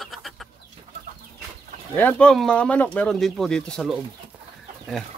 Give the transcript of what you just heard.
Ayan po, mga manok, meron din po dito sa loob. Ayan.